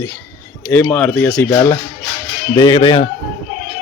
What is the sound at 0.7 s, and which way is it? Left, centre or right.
Speech, centre.